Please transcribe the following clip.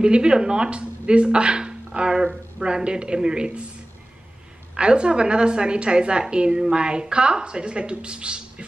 Believe it or not, these are branded Emirates. I also have another sanitizer in my car, so I just like to pss, pss.